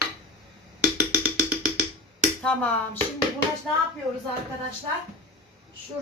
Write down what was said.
Tamam. Şimdi buna ne yapıyoruz arkadaşlar?